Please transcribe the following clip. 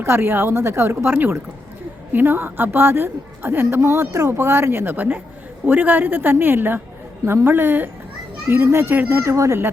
അറിയാവുന്നതൊക്കെ അവർക്ക് പറഞ്ഞു കൊടുക്കും. ഇങ്ങനെ അപ്പോൾ അത് എന്തുമാത്രം ഉപകാരം ചെയ്യുന്നു. പിന്നെ ഒരു കാര്യത്തിൽ തന്നെയല്ല, നമ്മൾ ഇരുന്നേച്ച് എഴുന്നേറ്റ പോലല്ല.